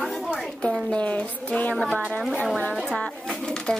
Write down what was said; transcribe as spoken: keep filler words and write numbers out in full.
Then there's three on the bottom and one on the top. Then